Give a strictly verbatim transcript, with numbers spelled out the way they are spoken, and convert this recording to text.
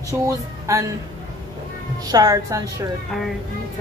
Shoes and shorts and shirt. Alright.